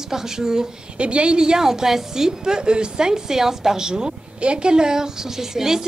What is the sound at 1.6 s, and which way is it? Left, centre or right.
A woman's voice, centre.